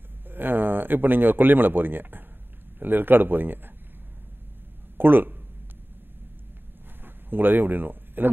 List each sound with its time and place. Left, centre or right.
0.3 s speech: right
4.9 s speech: right
7.1 s speech: right